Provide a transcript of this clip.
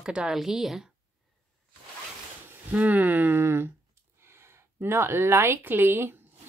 Crocodile here. Not likely.